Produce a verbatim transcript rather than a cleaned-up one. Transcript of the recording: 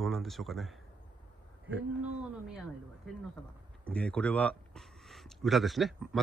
どうなんでしょうかね。天皇の宮がいるわ、天皇様。で、これは裏ですね。